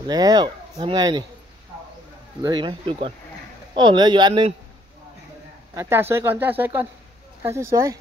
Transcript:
แล้วทำไงนี่ เหลืออีกไหมดูก่อน โอ้เหลืออยู่อันนึง จ้าสวยก่อนจ้าสวยก่อน จ้าสวย